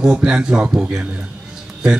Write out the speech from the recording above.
वो plan flop हो गया मेरा। फिर।